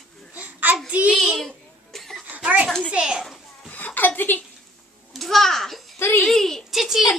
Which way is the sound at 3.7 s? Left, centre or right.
Left.